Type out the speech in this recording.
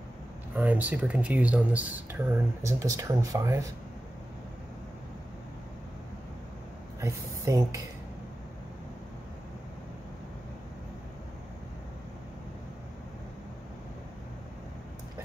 I'm super confused on this turn. Isn't this turn 5? I think